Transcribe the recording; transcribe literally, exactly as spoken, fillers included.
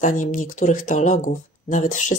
Zdaniem niektórych teologów nawet wszyscy.